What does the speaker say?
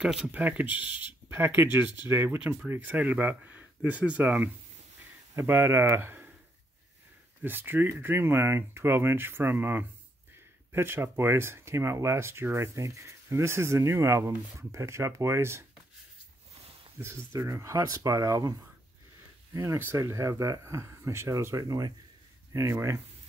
Got some packages today, which I'm pretty excited about. This is, I bought this Dreamland 12-inch from Pet Shop Boys. Came out last year, I think. And this is a new album from Pet Shop Boys. This is their new Hotspot album. And I'm excited to have that. My shadow's right in the way. Anyway.